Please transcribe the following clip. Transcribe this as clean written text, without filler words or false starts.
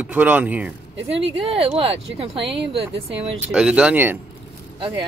Put on here. It's gonna be good. Watch. You're complaining, but the sandwich should Is it done yet? Okay.